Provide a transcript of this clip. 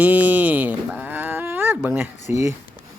นี่ ป๊าด เบิ่งเนี่ย สี